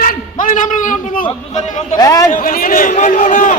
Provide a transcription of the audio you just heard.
মানি না, আমরা মানবো না।